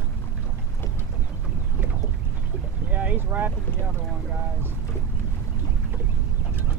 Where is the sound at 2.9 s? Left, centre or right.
Right.